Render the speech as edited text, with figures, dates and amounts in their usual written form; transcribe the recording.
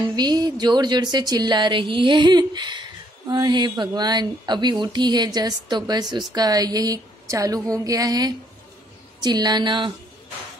भी जोर जोर से चिल्ला रही है। हे भगवान, अभी उठी है जस्ट, तो बस उसका यही चालू हो गया है चिल्लाना।